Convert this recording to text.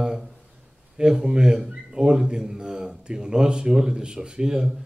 Έχουμε όλη τη γνώση, όλη τη σοφία.